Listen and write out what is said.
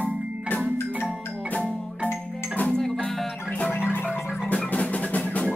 夏の思い出。最後バーッと。